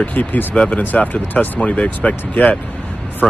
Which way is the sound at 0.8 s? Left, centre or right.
Left.